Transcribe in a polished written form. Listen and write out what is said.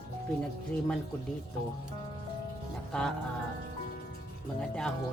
Pinagtriman ko dito, mga dahon.